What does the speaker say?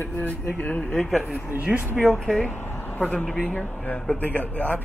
It used to be okay for them to be here, but they got. I've